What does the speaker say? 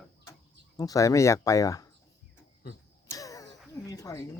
สงสัยไม่อยากไปว่ะ มีไฟ